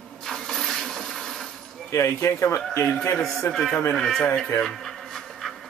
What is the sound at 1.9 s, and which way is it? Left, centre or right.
Speech, left.